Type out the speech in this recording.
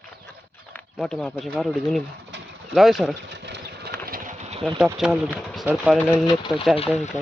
मोठ्या मापाचे कारोडी दोन्ही. जाऊ सर, टॉपच्या कारोडी सर पाणी चार चार.